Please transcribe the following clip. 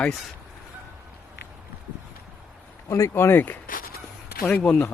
আইস অনেক অনেক অনেক বন্যা।